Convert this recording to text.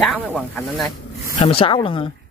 6 mới hoàn thành anh ơi. 26 lần hả?